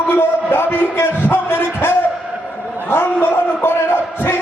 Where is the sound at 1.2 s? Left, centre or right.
Left.